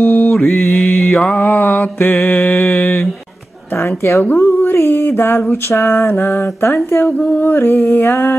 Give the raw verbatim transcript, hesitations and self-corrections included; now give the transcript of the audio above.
Auguri a te. Tanti auguri da Luciana, tanti auguri a